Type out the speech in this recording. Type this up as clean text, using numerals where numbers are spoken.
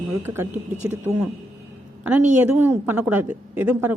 முழுக்க கட்டி பிடிச்சிட்டு தூங்கணும். ஆனால் நீ எதுவும் பண்ணக்கூடாது, எதுவும் பண்ண.